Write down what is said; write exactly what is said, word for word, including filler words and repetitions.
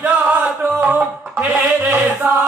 जातो तेरे।